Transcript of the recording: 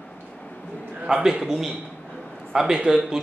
Habis ke bumi. Habis ke.